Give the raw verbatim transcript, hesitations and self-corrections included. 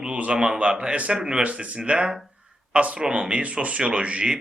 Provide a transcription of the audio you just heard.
Zamanlarda Ezher Üniversitesi'nde astronomi, sosyoloji,